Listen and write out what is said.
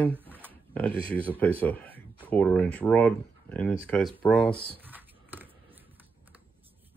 I just use a piece of 1/4 inch rod, in this case brass.